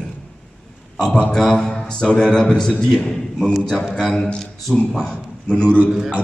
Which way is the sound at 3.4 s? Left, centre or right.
Centre.